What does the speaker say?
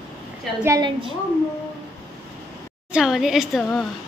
Challenge. छ भने यस्तो हो।